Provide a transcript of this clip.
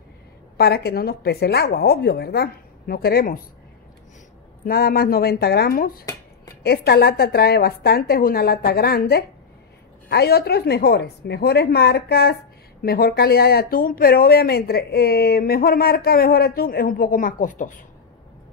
Para que no nos pese el agua, obvio, ¿verdad? No queremos. Nada más 90 gramos. Esta lata trae bastante, es una lata grande. Hay otros mejores, mejores marcas, mejor calidad de atún, pero obviamente mejor marca, mejor atún es un poco más costoso.